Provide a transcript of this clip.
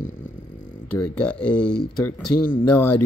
Do I got a 13? No, I do.